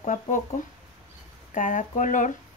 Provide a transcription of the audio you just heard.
Poco a poco, cada color.